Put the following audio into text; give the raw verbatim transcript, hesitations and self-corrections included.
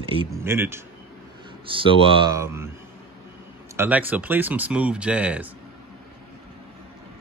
A minute. So, um, Alexa, play some smooth jazz.